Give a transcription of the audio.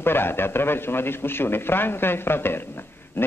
Superate attraverso una discussione franca e fraterna.